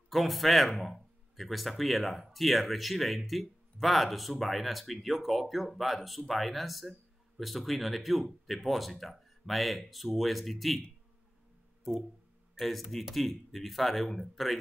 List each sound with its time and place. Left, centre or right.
0.1 s speech: centre
12.5 s speech: centre